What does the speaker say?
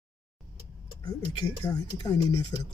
Hope they keep going. They're going in there for the